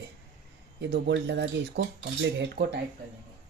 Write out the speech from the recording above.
ये दो बोल्ट लगा के इसको कंप्लीट हेड को टाइट कर देंगे।